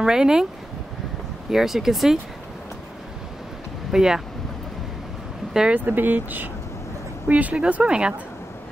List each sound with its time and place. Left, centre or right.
0.0 s speech: centre
1.5 s speech: centre
3.9 s speech: centre
5.5 s speech: centre
5.9 s speech: right; by 8.1 s centre